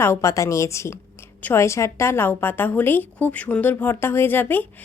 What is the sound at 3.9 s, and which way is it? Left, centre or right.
Speech, left.